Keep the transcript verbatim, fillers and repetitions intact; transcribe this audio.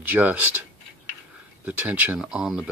Adjust the tension on the